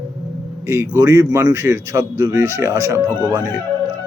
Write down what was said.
এই গরিব মানুষের ছদ্মবেশে আসা ভগবানের।